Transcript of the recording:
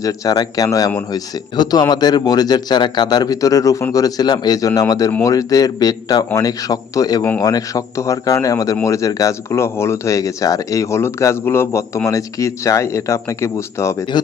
চারা কেন এমন হয়েছে। যেহেতু আমাদের মরিচের চারা কাদার ভিতরে রোপণ করেছিলাম, এই জন্য আমাদের মরিচের বেডটা অনেক শক্ত এবং অনেক শক্ত হওয়ার কারণে আমাদের মরিচের গাছগুলো হলুদ হয়ে গেছে। আর এই হলুদ গাছগুলো বর্তমানে কি চাই এটা আপনাকে বুঝতে হবে। যেহেতু